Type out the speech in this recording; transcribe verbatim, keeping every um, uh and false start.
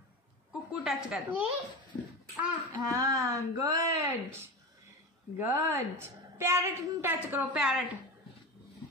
कुक्कू touch कर दो। हाँ, good good. Parrot touch करो, पैरट।